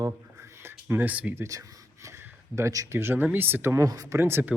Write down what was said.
не світить. Датчики вже на місці, тому, в принципі,